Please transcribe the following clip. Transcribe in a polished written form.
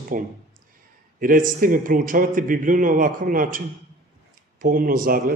Pom. I recite mi, proučavate Bibliju na ovakav način? Pomno zagledate.